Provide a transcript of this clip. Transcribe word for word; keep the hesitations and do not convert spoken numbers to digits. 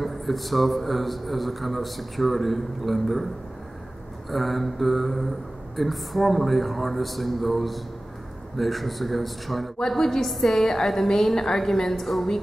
Itself as, as a kind of security lender and uh, informally harnessing those nations against China. What would you say are the main arguments or weak